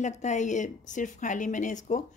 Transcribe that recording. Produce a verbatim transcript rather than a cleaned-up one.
लगता है ये सिर्फ खाली मैंने इसको।